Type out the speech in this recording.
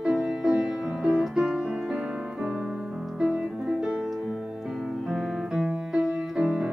(no speech)